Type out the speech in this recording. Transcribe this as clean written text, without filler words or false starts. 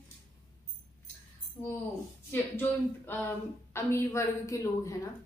वो जो अमीर वर्ग के लोग हैं ना।